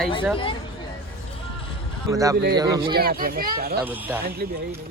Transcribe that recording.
છે બધા આ બધા.